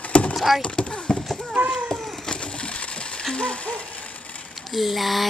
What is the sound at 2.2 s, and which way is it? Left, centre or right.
Sewing machine, left.